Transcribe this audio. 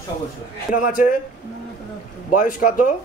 6 বছর। কি নাম আছে? বয়স কত?